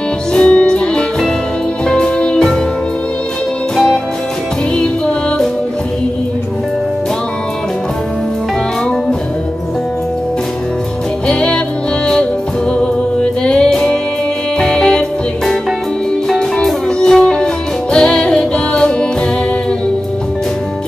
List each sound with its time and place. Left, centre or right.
0.3 s music: centre
3.7 s music: centre
11.2 s music: centre
12.7 s music: centre